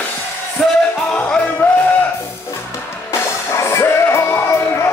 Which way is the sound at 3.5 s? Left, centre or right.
Left.